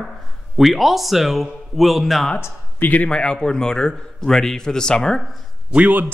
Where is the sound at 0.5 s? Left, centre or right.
Centre.